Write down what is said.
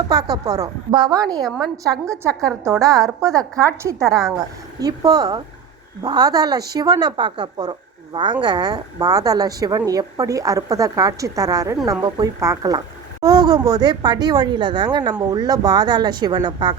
பார்க்க போகிறோம். பவானி அம்மன் சங்கு சக்கரத்தோட அற்புத காட்சி தராங்க. இப்போ பாதாள சிவனை பார்க்க போகிறோம். வாங்க, பாதாள சிவன் எப்படி அற்புத காட்சி தராருன்னு நம்ம போய் பார்க்கலாம். போகும்போதே படி வழியில தாங்க நம்ம உள்ள பாதாள சிவனை பார்க்க.